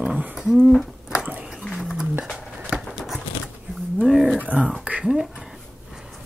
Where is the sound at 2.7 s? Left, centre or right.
Centre.